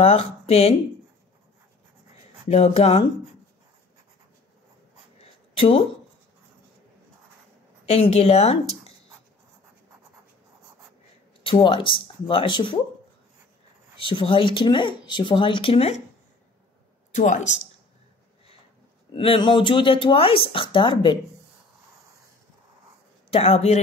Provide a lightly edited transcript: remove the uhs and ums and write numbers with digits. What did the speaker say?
Been لو gone to England twice. شوفوا، شوفوا هاي الكلمة، شوفوا هاي الكلمة twice موجودة، twice اختار been. تعابير.